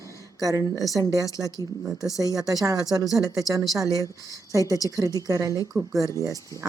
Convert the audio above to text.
कारण संडे असला की तसंही आता शाळा चालू झाल्या, त्याच्यानं शालेय साहित्याची खरेदी करायलाही खूप गर्दी असते.